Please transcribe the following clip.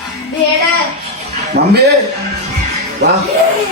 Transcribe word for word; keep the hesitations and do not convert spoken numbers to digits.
മമ്മിയേ വാ.